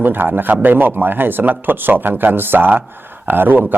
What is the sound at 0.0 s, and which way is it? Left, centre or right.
Speech, right.